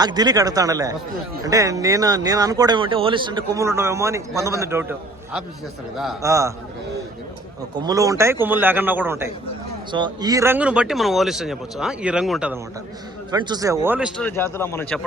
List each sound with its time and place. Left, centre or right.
0.0 s speech: centre
7.8 s speech: centre
13.3 s speech: centre
14.2 s speech: centre